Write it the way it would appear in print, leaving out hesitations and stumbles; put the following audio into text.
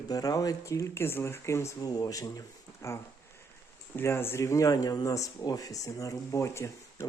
Прибирали тільки з легким зволоженням. А для зрівняння в нас в офісі на роботі.